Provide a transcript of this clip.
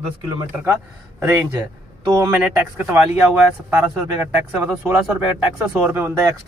Kilometre का range है। तो मैंने टैक्स कटवा लिया हुआ है, 1700 रुपये का टैक्स है, मतलब 1600 रुपये का टैक्स है, 100 रुपये बंदा एक्स्ट्रा।